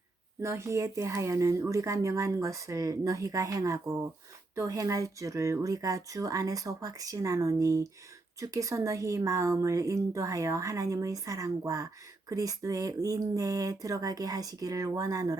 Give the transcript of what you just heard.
너희에 대하여는 우리가 명한 것을 너희가 행하고 또 행할 줄을 우리가 주 안에서 확신하노니 주께서 너희 마음을 인도하여 하나님의 사랑과 그리스도의 인내에 들어가게 하시기를 원하노라.